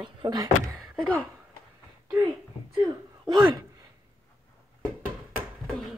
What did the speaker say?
Okay, let's go. 3, 2, 1.